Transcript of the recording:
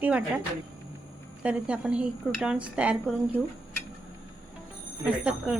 वाटतात. तर इथे आपण हे क्रुटॉन्स तयार करून घेऊ. मस्त.